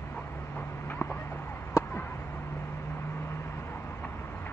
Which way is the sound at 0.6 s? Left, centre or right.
Left.